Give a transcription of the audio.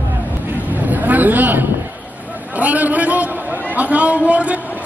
Iya. Rider berikut, Akau World.